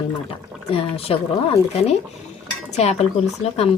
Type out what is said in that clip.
అనమాట షుగరు. అందుకని చేపల పులుసులో.